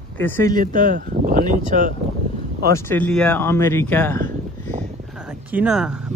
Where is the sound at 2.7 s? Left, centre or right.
Centre.